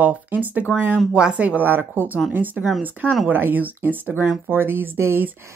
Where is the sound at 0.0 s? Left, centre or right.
Right.